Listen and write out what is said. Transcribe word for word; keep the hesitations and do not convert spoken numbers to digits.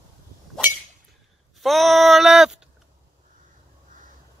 Four left.